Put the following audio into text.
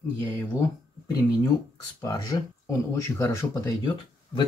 Я его применю к спарже. Он очень хорошо подойдет. В